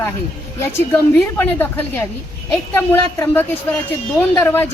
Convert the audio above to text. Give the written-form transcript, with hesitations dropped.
आहे, याची गंभीरपणे दखल घ्यावी. एक तर मुळात त्र्यंबकेश्वराचे दोन दरवाजे.